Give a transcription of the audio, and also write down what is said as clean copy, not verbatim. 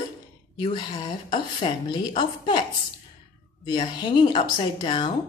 You have a family of bats. They are hanging upside down.